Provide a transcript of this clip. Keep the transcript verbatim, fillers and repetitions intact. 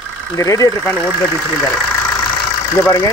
இந்த radiator fan ஓடுது அப்படின்னு சொல்லியிருந்தாரு. இங்கே பாருங்கள்.